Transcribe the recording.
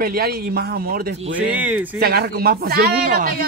Pelear y más amor después. Sí, sí. Se agarra con más pasión uno.